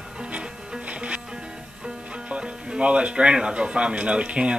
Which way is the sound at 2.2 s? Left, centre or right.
Right.